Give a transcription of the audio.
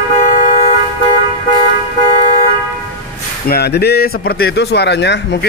Nah, jadi seperti itu suaranya. Mungkin